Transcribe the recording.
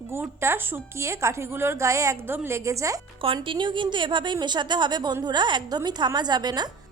গুড়টা শুকিয়ে কাঠিগুলোর গায়ে একদম লেগে যায়। কন্টিনিউ কিন্তু এভাবেই মেশাতে হবে বন্ধুরা, একদমই থামা যাবে না।